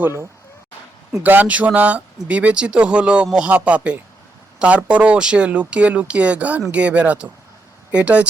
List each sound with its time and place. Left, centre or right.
1.2 s speech: right